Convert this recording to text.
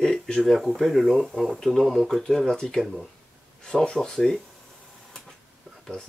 Et je viens couper le long en tenant mon cutter verticalement, sans forcer.